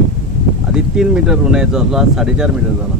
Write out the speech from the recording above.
आदी 3 मिटर उंचायेचो आसलो, आज 4.5 मिटर जाला.